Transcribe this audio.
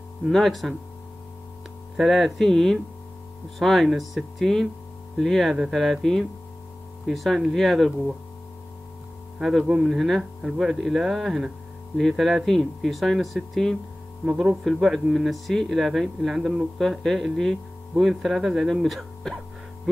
ناقصا 30 sine 60 اللي هي هذا 30 في sine اللي هي هذا القوة، هذا القوة من هنا البعد إلى هنا اللي هي 30 في sine 60 مضروب في البعد من ال C إلى فين؟ إلى عند النقطة A اللي هي 0.3 زائد.